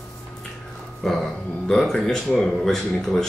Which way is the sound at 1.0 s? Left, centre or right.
Centre.